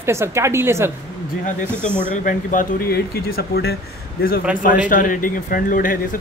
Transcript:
है सर, क्या डील है सर? जी हाँ, जैसे तो मोटोरोला ब्रांड की बात हो रही है, 8 kg support है, जैसे 5 स्टार रेटिंग है, फ्रंट लोड है, जैसे।